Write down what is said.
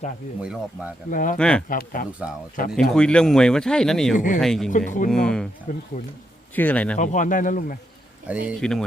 จ้าพี่ มวยรอบมากัน แล้ว น่ะ ครับครับ ลูกสาวตอนนี้ เห็นคุยเรื่องมวยว่าใช่นั่นนี่โอ้โหใช่จริงๆเลย คุ้นๆเนาะ อืม คุ้น ชื่ออะไรนะ ๆขอพรได้นะลุงนะ อันนี้ ชื่อนักมวย